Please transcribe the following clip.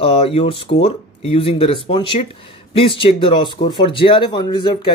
your score using the response sheet. Please check the raw score. For JRF unreserved